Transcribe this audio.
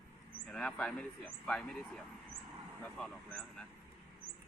เห็นไหมครับไฟไม่ได้เสียบ ไฟไม่ได้เสียบ เราถอดออกแล้วเห็นไหม